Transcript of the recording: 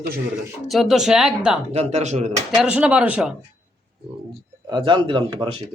1400 করে দেন। 1400 একদম। যান, 1300 করে দেন। 1300 না 1200? যান, দিলাম তো 1200।